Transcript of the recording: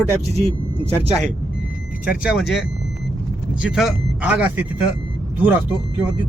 टॅपची जी चर्चा आहे, ती चर्चा म्हणजे जिथं आग असते तिथं धूर असतो किंवा.